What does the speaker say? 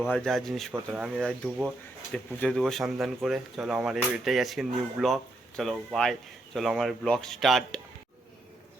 লোহার যা জিনিসপত্র আমি তাই ধুবো, দিয়ে পুজো দেবো সন্ধান করে। চলো আমার এটাই আজকে নিউ ব্লগ। চলো বাই, চলো আমার ব্লগ স্টার্ট।